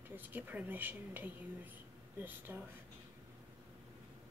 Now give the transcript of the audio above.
Just get permission to use this stuff.